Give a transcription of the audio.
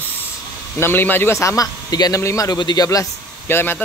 65 juga sama, 365 2013 km.